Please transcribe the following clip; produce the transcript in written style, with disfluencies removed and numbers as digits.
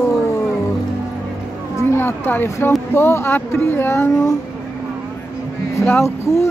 Di Natale, fra un po' apriranno, fra alcuni.